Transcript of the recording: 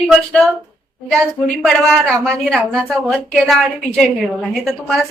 गोष्ट म्हणजे आज गुढीपाडवा, रामाने रावणाचा वध केला आणि विजय मिळवला, हे तर तुम्हाला.